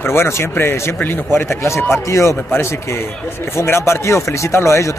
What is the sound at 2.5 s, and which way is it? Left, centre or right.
Speech, left.